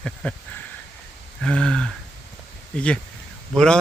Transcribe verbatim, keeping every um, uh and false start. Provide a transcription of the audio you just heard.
아, 이게 뭐라.